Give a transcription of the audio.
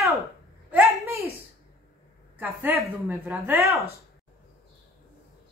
Εμείς καθεύδουμε βραδέως.